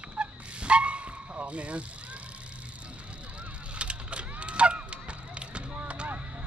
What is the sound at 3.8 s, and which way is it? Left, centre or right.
Honk, right.